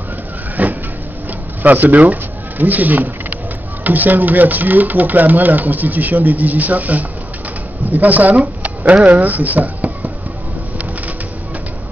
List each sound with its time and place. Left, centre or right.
0.6 s vehicle: right
1.6 s speech: right